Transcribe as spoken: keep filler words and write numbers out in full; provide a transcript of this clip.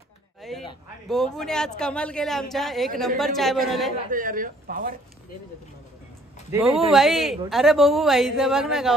भाई, बोबूने आज कमाल केले आमच्या, एक नंबर चाय बनवले. बोबू भाई, अरे बोबू भाई, इथं बघ ना.